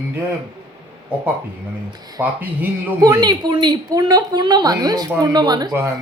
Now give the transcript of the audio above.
ইন্ডিয়ায় অপাপী মানে পাপীহীন লোক। পূর্ণ মানুষ, পূর্ণ মানুষ।